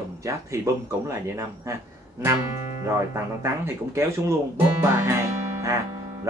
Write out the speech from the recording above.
Chát thì bum cũng là dây 5 ha. 5 rồi tăng tăng tăng thì cũng kéo xuống luôn 4 3 2 ha.